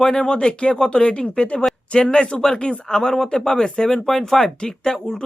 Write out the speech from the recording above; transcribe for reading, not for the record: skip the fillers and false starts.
পয়েন্টের মধ্যে কে কত রেটিং পেতে পারে? চেন্নাই সুপার কিংস আমার মতে পাবে 7.5, ঠিক তা উল্টো।